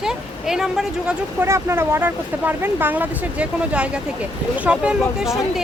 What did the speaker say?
এই নাম্বারে যোগাযোগ করে আপনারা অর্ডার করতে পারবেন বাংলাদেশের যে কোনো জায়গা থেকে। শপের লোকেশন।